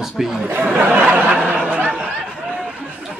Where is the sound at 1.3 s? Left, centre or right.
Right.